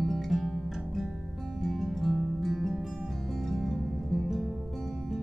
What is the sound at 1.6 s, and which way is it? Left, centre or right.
Music, centre.